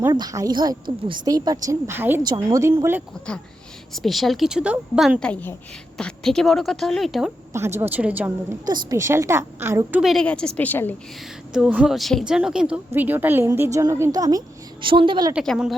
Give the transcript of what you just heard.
আমার ভাই হয় তো বুঝতেই পারছেন, ভাইয়ের জন্মদিন বলে কথা, স্পেশাল কিছু তো বানতাই হ্যায়। তার থেকে বড় কথা হলো এটা ওর 5 বছরের জন্মদিন, তো স্পেশালটা আরও একটু বেড়ে গেছে স্পেশালে। তো সেই জন্য কিন্তু ভিডিওটা লেন্দির জন্য কিন্তু আমি সন্ধেবেলাটা কেমনভাবে।